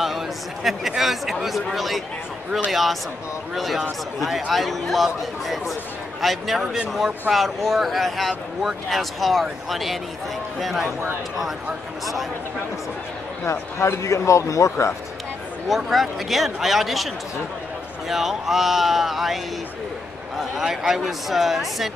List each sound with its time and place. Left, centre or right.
0.7 s speech: centre
13.5 s speech: left
15.7 s speech: centre